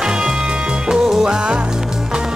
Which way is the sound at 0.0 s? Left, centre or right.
Centre.